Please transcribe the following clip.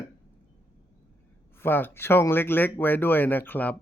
ฝากช่องเล็กๆไว้ด้วยนะครับ